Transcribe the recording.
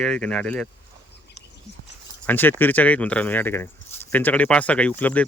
या ठिकाणी आलेले आहेत आणि शेतकरीच्या गाई आहेत मित्रांनो या ठिकाणी. त्यांच्याकडे पाच सहा गाई उपलब्ध आहेत.